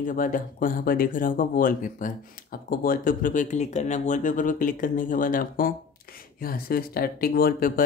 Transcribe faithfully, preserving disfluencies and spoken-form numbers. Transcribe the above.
के बाद आपको यहाँ पर दिख रहा होगा वॉलपेपर, आपको वॉलपेपर पे क्लिक करना है। वॉलपेपर पे क्लिक करने के बाद आपको यहाँ से स्टैटिक वॉलपेपर।